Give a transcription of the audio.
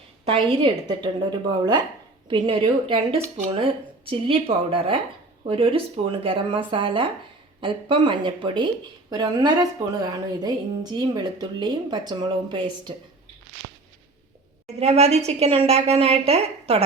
തൈര് എടുത്തിട്ടുണ്ട് ഒരു ബൗള്. പിന്നെ ഒരു 2 spoon chilli powder, ഒരു സ്പൂണ് ഗരം മസാല, അല്പം മഞ്ഞൾപ്പൊടി, ഒരു 1.5 സ്പൂണ് കാണും ഇത് ഇഞ്ചിയും വെളുത്തുള്ളിയും പച്ചമുളകും പേസ്റ്റ്. ഹൈദരാബാദി ചിക്കൻ ഉണ്ടാക്കാനായിട്ട് തുടങ്ങാം.